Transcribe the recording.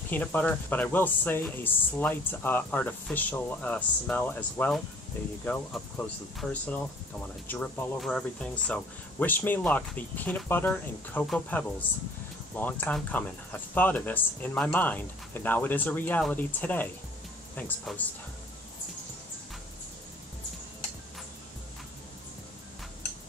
Peanut butter, but I will say a slight artificial smell as well. There you go, up close and personal. Don't want to drip all over everything, so wish me luck. The peanut butter and Cocoa Pebbles. Long time coming. I've thought of this in my mind, and now it is a reality today. Thanks, Post.